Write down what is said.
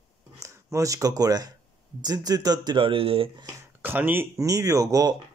マジかこれ。全然立ってられねえ。カニ2秒5。